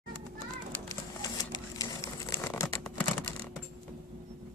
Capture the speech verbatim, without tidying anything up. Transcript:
(no speech)